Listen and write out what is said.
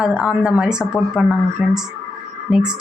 அந்த மாதிரி சப்போர்ட் பண்ணாங்க ஃப்ரெண்ட்ஸ். நெக்ஸ்ட்.